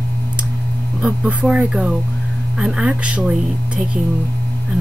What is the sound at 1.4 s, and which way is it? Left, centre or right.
Speech, centre.